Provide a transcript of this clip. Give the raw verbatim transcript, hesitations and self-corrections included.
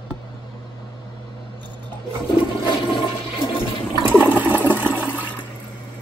(no speech)